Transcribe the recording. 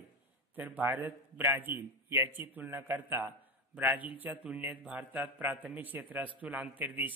तर भारत ब्राझील याची तुलना करता ब्राझीलच्या तुलनेत भारतात प्राथमिक क्षेत्रात स्थूल आंतरदेशीय.